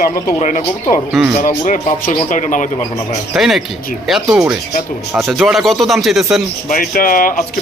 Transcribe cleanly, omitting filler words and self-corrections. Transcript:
আমরা তো উড়াই না কবুতর, যারা উড়ে 5-6 ঘন্টা এটা নামাইতে পারবে না ভাই। তাই নাকি? জি। এত উড়ে? এত উড়ে। আচ্ছা, জোড়াটা কত দাম চাইতেছেন? ভাই এটা আজকে